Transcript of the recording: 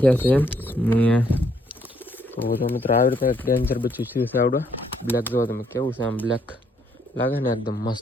થયા છે એમ ને. તો મિત્રો, આવી રીતે એક ડેન્જર બચ્ચું છે આવડે બ્લેક. જો તમે, કેવું છે આમ બ્લેક લાગે ને એકદમ મસ્ત.